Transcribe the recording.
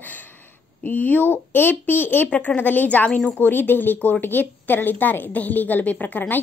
UAPA ಪ್ರಕರಣದಲ್ಲಿ ಜಾಮೀನು ಕೋರಿ ದೆಹಲಿ ಕೋರ್ಟ್ಗೆ ತೆರಳಿದ್ದಾರೆ. ದೆಹಲಿ ಗಲಭೆ ಪ್ರಕರಣ.